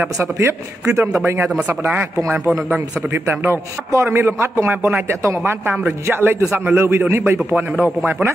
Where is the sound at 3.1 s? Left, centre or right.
Right.